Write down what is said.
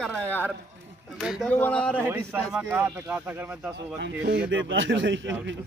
कर रहा है यार, वीडियो बना रहे हैं। रोहित शर्मा कहा था अगर मैं 10 ओवर खेल लिया तो।